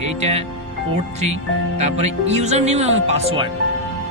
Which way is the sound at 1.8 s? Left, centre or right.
Centre.